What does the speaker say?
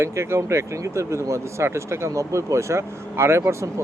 Bank অ্যাকাউন্টে 1 রিঙ্গিতের বিনিময়ে দিচ্ছে 28 টাকা 90 পয়সা, 2.5%।